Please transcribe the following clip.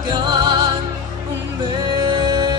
God.